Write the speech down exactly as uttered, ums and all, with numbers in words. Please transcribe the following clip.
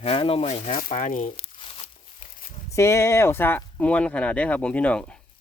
หาหน่อไม้หาปลานี่ เซลสะมวนขนาดได้ครับผมพี่น้อง